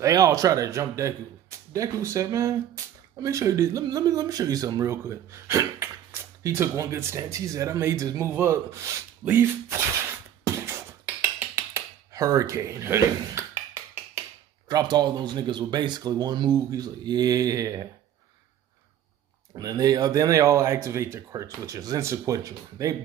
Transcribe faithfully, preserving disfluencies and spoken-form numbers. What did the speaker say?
They all try to jump Deku. Deku said, man, let me show you this. Let me, let me, let me show you something real quick. He took one good stance. He said, I made this move up. Leaf. Hurricane. Dropped all those niggas with basically one move. He's like, yeah. And then they uh, then they all activate their quirks, which is insequential. They